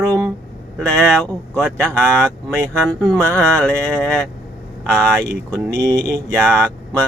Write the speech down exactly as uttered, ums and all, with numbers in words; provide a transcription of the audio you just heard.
มณ์ แล้วก็จากไม่หันมาแล อายคนนี้อยากมา